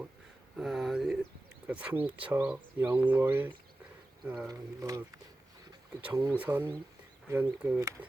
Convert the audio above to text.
그 삼척, 영월, 뭐 정선 이런 그.